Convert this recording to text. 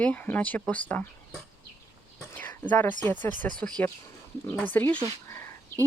Наче пуста. Зараз я це все сухе зріжу.